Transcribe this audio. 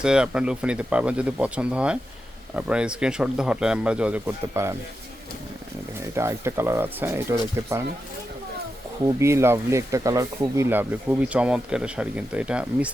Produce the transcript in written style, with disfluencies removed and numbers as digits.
আপনার লুফে নিতে পারবেন। যদি পছন্দ হয় আপনার স্ক্রিনশট দিয়ে হটলাইন নাম্বার যোগাযোগ করতে পারেন। এটা আরেকটা কালার আছে, এটাও দেখতে পারেন। খুবই লাভলি একটা কালার, খুবই লাভলি, খুবই চমৎকার একটা শাড়ি কিন্তু এটা মিস।